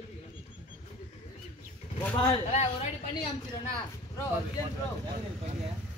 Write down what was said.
கோபால் ஒரு வாட்டி பண்ணி காமிச்சிருவேனா ப்ரோ? ப்ரோ.